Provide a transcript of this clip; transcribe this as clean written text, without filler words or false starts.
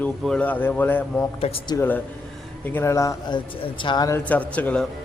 ഗ്രൂപ്പുകൾ, അതേപോലെ മോക്ക് ടെക്സ്റ്റുകൾ, ഇങ്ങനെയുള്ള ചാനൽ ചർച്ചകൾ.